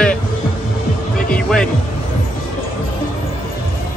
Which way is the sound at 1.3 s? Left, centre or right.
Centre.